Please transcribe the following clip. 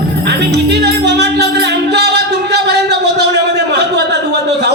आम्ही किती जरी बोमाटला तरी आमचा आवाज तुमच्यापर्यंत पोहोचवण्यामध्ये महत्वाचा दुवा तो.